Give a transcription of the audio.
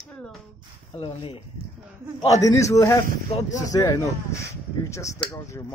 Hello. Hello, only. Oh, Denise will have lots to say, I know. You just take out your